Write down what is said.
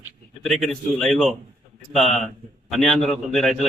చిత్రీకరిస్తూ లైవ్లో ఇంత అన్యాయం జరుగుతుంది రైతులకు.